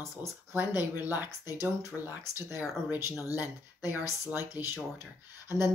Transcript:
Muscles, when they relax, they don't relax to their original length. They are slightly shorter. And then